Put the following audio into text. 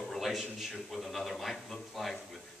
Relationship with another might look like with